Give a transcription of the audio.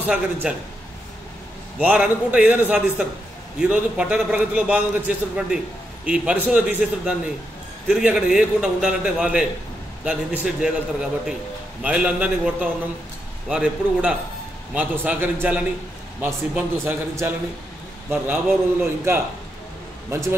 సహకరించాలి. వారు అనుకుంటే ఏదైనా సాధిస్తారు. ఈరోజు పట్టణ ప్రగతిలో భాగంగా చేస్తున్నటువంటి ఈ పరిశోధన తీసేస్తున్న దాన్ని తిరిగి అక్కడ వేయకుండా ఉండాలంటే వాళ్ళే దాన్ని ఇనిషియేట్ చేయగలుగుతారు. కాబట్టి మహిళలందరినీ కోరుతా ఉన్నాం, వారు ఎప్పుడు కూడా మాతో సహకరించాలని, మా సిబ్బందితో సహకరించాలని. మరి రాబో రోజుల్లో ఇంకా మంచి.